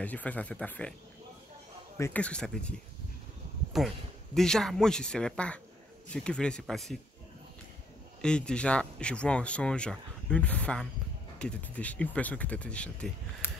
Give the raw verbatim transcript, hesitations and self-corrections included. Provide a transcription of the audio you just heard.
Face à cette affaire. Mais qu'est-ce que ça veut dire? Bon, déjà, moi, je ne savais pas ce qui venait se passer. Et déjà, je vois en songe une femme qui était, une personne qui était en train de chanter.